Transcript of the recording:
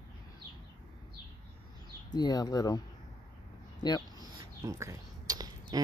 Yeah, a little. Yep. Okay.